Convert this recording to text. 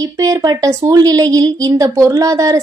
இப்பேற்பட்ட சூழ்நிலையில் இந்த பொருளாதார